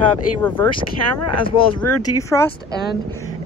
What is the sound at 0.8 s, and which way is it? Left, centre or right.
Speech, left.